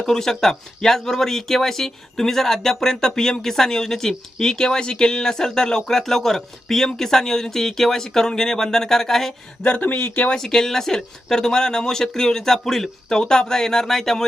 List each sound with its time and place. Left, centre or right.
0.0 s speech: centre
9.8 s speech: left
10.3 s speech: centre